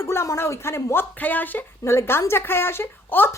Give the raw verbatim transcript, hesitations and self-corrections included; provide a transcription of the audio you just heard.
গুলা মনে হয় ওইখানে মদ খাইয়া আসে, নাহলে গাঞ্জা খাইয়া আসে।